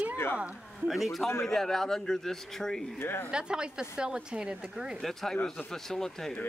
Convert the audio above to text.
Yeah. And he told me that out under this tree. Yeah. That's how he facilitated the group. That's how he was the facilitator.